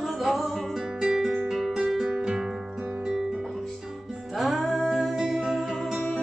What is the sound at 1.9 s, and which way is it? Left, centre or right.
Music, centre.